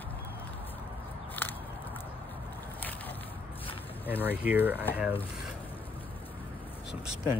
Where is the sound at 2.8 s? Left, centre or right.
Centre.